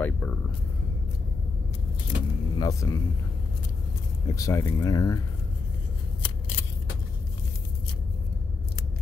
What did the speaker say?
Viper. So nothing exciting there.